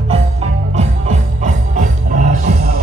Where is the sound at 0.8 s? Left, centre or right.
Centre.